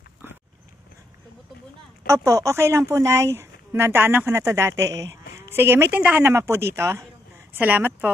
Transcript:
Tubo-tubo na. Opo, okay lang po, Nay. Nadaanan ko na to dati eh. Sige, may tindahan naman po dito. Salamat po.